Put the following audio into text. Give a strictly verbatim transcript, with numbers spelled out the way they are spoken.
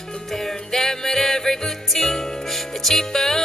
Comparing them at every boutique, the cheaper.